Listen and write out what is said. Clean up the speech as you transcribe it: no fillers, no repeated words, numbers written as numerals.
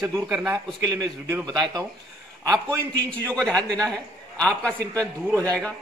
दूर करना है उसके लिए मैं इस वीडियो में बताता हूं। आपको इन तीन चीजों को ध्यान देना है, आपका सिनपेन दूर हो जाएगा।